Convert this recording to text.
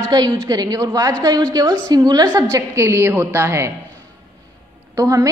का यूज करेंगे और वाज का यूज केवल सिंगुलर सब्जेक्ट के लिए होता है। तो हमें।